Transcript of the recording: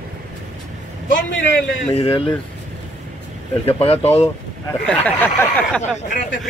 Don Mireles. Mireles, el que paga todo. Espérate.